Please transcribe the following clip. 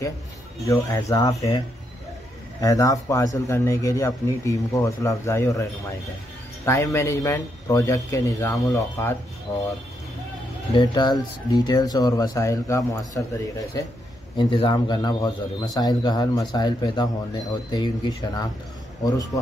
के जो अहदाफ हैं, अहदाफ को हासिल करने के लिए अपनी टीम को हौसला अफजाई और रहनुमाई करें। Time management, project के निज़ामुल औक़ात और डिटेल्स और वसाइल का मुअस्सर तरीक़े से इंतज़ाम करना बहुत ज़रूरी। मसाइल का हल, मसाइल पैदा होते ही उनकी शनाख्त और उसको।